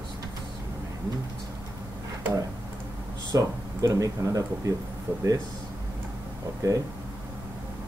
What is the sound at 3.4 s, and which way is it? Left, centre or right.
Speech, right.